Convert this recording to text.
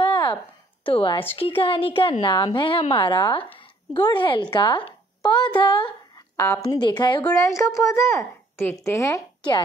आप। तो आज की कहानी का नाम है हमारा गुड़हल का पौधा। आपने देखा है गुड़हल का पौधा? देखते हैं क्या।